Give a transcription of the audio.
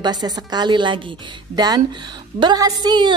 Bebasnya sekali lagi dan berhasil.